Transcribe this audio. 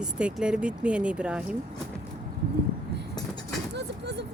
İstekleri bitmeyen İbrahim. Zıpla zıpla.